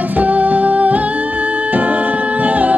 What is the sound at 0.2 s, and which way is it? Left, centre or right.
Music, right.